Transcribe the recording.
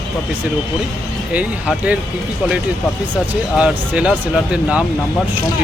পাপিসের ওপরে। এই হাটের কী কী কোয়ালিটির পাপিস আছে আর সেলারদের নাম, নাম্বার সব।